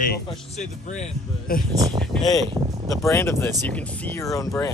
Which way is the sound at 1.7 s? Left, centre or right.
Centre.